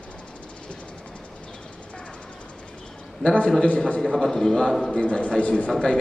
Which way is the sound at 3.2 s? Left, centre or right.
Left.